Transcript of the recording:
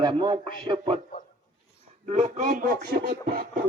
मोक्षपद. लोक मोक्षपद प्राप्त.